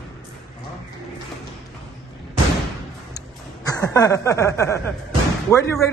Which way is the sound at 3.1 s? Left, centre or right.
Centre.